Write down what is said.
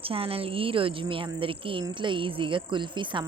Channel. ఈరోజు మీ అందరికీ ఇంట్లో ఈజీగా కుల్ఫీ.